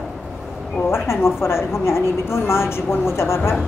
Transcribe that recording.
واحنا نوفره لهم يعني بدون ما يجيبون متبرع.